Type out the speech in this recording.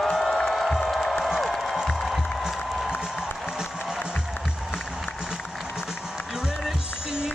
You ready?